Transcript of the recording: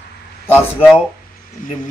Tasgaon Nimani.